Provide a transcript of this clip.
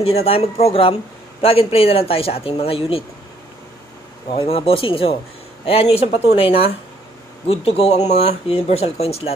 Hindi na tayo mag-program, plug and play na lang tayo sa ating mga unit. Okay mga bossing, so ayan yung isang patunay na good to go ang mga universal coin slot.